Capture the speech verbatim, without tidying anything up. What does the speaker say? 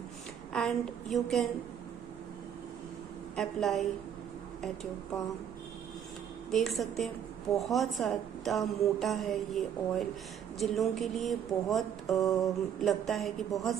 And you can apply at your palm. देख सकते हैं बहुत ज़्यादा मोटा है ये ऑयल, जिन लोगों के लिए बहुत आ, लगता है कि बहुत।